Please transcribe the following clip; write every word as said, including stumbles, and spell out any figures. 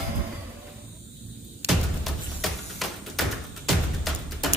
(no speech)